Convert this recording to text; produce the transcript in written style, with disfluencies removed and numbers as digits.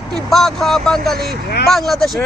একটি বাঘা বাঙালি বাংলাদেশি।